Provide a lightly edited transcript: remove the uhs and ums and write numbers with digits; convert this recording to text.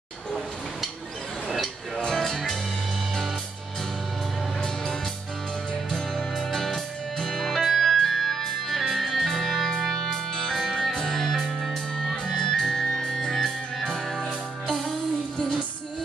I've been.